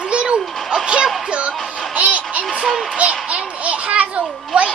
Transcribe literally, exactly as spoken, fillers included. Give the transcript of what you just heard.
Little a character, and, and some it, and it has a white.